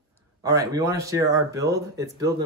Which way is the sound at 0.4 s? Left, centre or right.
Centre.